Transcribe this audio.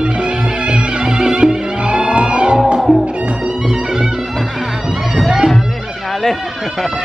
Ngalih, ngalih.